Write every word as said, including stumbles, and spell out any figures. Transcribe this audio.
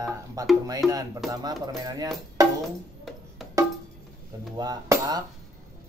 Empat permainan. Pertama permainannya tung, kedua up.